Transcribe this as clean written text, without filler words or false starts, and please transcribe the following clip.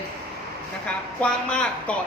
นะครับกว้างมากเกาะ